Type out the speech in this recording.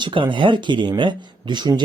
Çıkan her kelime düşünce.